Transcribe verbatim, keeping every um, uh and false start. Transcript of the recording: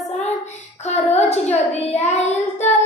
खरोच जदि आइल त।